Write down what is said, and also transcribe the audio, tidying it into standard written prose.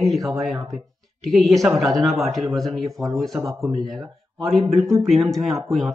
लिखा हुआ है यहाँ पे, ठीक है। ये सब हटा देना आप, आरटीएल वर्जन, ये फॉलो, ये सब आपको मिल जाएगा। और ये बिल्कुल प्रीमियम थीम है, आपको यहाँ।